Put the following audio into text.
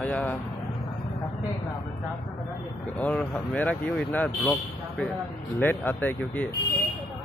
आया। और मेरा क्यों इतना ब्लॉग पे लेट आता है, क्योंकि।